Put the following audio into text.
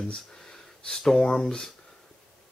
Storms.